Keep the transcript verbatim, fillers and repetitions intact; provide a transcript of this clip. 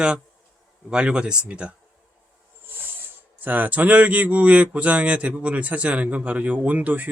완료가 됐습니다. 자, 전열기구의 고장의 대부분을 차지하는 건 바로 이 온도.